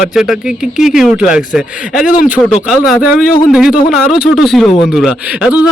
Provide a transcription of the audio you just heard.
বাচ্চাটাকে কি কি কিউট লাগছে, একদম ছোট। কাল রাতে আমি যখন দেখি তখন আরো ছোট ছিল বন্ধুরা। এত।